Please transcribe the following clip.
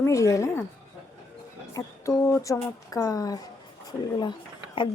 Real. হ্যাঁ, এত চমৎকার ফুলগুলা।